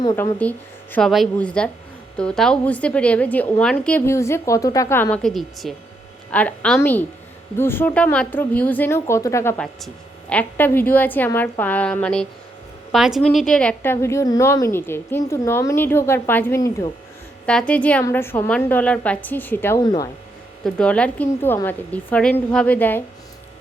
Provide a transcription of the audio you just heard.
মোটামুটি সবাই বুঝদার, তো তাও বুঝতে পেরে যাবে যে 1K ভিউজে কত টাকা আমাকে দিচ্ছে, আর আমি 200টা মাত্র ভিউজ এনেও কত টাকা পাচ্ছি। একটা ভিডিও আছে আমার মানে 5 মিনিটের, একটা ভিডিও 9 মিনিটের, কিন্তু 9 মিনিট হোক আর 5 মিনিট হোক, তাতে যে আমরা সমান ডলার পাচ্ছি সেটাও নয়। তো ডলার কিন্তু আমাদের ডিফারেন্টভাবে দেয়।